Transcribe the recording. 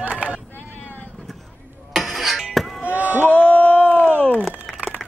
Wow!